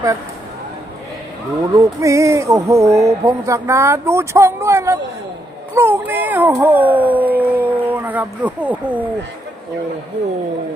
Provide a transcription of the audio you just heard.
ดูลูกนี้ โอ้โห พงศักดาดูช่องด้วยแล้ว ลูกนี้ โอ้โห นะครับดู โอ้โห